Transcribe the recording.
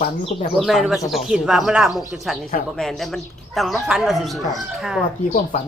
ฝันคุณแม่ บ่แม่นว่าสิไปคิดว่ามาลามกจังซั่นจังซี่บ่แม่นแต่มันตั้งมาฝันเอาซื่อ ครับ ค่ะ เพราะว่าตีความฝัน